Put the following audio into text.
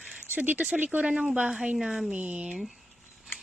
So, dito sa likuran ng bahay namin,